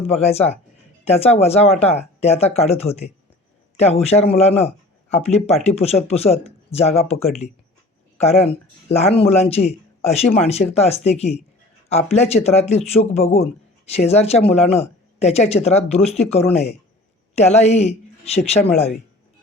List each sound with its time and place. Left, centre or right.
0.0 s a woman's voice: left